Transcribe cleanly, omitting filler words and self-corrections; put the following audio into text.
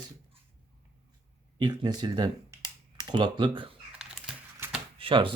İlk nesilden kulaklık. Şarjı.